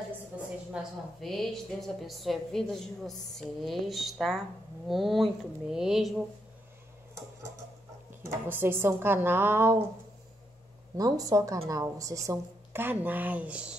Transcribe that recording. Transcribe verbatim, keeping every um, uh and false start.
Agradeço vocês mais uma vez. Deus abençoe a vida de vocês, tá? Muito mesmo. Vocês são canal, não só canal, vocês são canais.